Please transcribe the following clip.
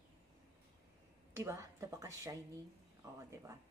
Diba? Napaka-shining. Oh, diba?